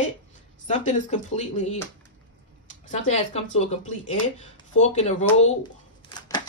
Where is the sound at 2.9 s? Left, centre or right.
Centre.